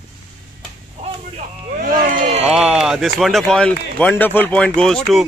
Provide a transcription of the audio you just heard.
This wonderful, wonderful point goes to.